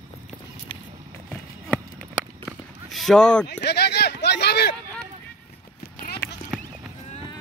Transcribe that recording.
Shot.